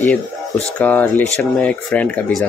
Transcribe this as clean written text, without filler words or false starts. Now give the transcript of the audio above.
ये उसका रिलेशन में एक फ्रेंड का वीज़ा।